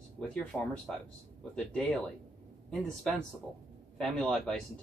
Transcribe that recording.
With your former spouse with the daily, indispensable family law advice and